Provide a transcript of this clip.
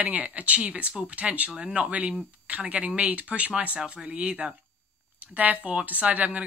Letting it achieve its full potential and not really kind of getting me to push myself really either. Therefore, I've decided I'm going to